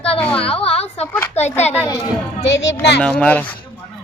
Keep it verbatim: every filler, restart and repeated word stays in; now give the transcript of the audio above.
કરો, આવો આવો સપોર્ટ કરતા રહેજો જયદીપ. અને અમારા.